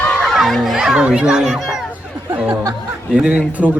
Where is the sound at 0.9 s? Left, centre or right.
Centre.